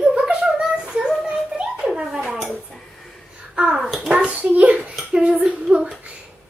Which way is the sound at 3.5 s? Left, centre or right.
Centre.